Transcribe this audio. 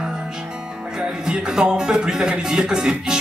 T'as qu'à lui dire que t'en peux plus, t'as qu'à lui dire que c'est fichu.